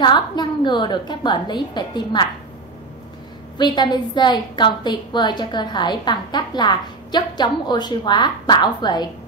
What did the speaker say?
Đó ngăn ngừa được các bệnh lý về tim mạch. Vitamin C còn tuyệt vời cho cơ thể bằng cách là chất chống oxy hóa, bảo vệ.